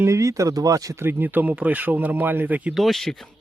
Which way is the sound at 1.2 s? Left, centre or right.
Right.